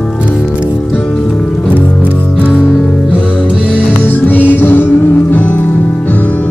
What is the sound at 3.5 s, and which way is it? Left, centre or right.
Music, centre.